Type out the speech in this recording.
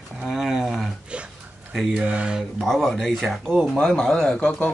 Thì bỏ vào đây sạc. Ô, mới mở có.